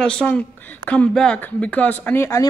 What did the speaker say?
Song Come Back, because אני.